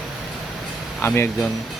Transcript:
আমি একজন।